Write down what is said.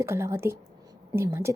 కళావతి, నీ మంచి.